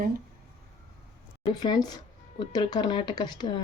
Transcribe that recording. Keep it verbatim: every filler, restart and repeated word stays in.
Friends, Uttara Karnataka.